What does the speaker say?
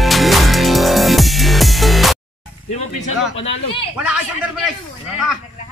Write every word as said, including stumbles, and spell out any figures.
Di mo pinsan mo, panalo. Wala kayo sandal, guys. Ha?